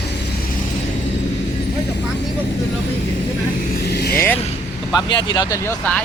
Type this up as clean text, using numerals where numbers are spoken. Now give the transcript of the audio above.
เฮ้ยแต่ปั๊มนี้เมื่อคืนเราไม่เห็นใช่ไหม เห็นปั๊มเนี้ยที่เราจะเลี้ยวซ้าย